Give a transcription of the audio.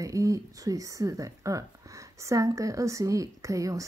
于1除以4等于2，3跟21可以用。